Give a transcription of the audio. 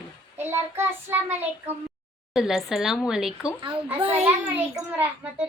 எல்லாருக்கும் அஸ்ஸலாமு அலைக்கும். அஸ்ஸலாமு அலைக்கும். அஸ்ஸலாமு அலைக்கும் வரஹ்மத்துல்லாஹி.